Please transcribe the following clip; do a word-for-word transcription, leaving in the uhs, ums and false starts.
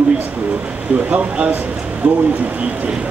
Weeks ago to help us go into detail.